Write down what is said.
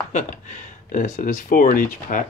Yeah, so there's 4 in each pack.